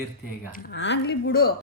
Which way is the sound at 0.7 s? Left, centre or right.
Left.